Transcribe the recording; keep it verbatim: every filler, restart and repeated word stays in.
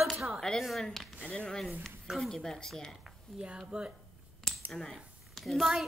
I didn't win. I didn't win fifty bucks yet. Yeah, but I might. You might.